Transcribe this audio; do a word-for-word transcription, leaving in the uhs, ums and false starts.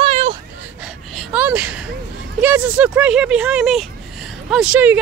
Um, you guys just look right here behind me. I'll show you guys.